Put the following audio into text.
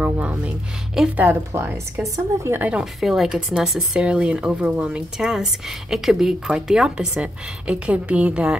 Overwhelming, if that applies, because some of you, I don't feel like it's necessarily an overwhelming task. It could be quite the opposite. It could be that